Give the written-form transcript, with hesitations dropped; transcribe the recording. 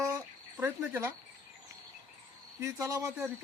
प्रयत्न केला की चला बा त्या.